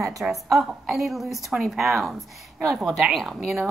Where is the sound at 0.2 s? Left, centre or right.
Centre.